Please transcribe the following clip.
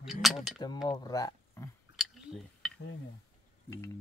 مفت مفت.